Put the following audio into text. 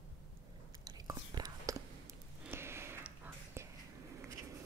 Ricomprato. Ok.